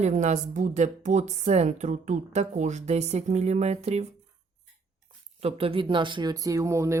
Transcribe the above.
В нас буде по центру тут також 10 мм. Тобто від нашої цієї умовної